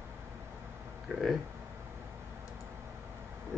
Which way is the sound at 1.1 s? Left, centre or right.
Right.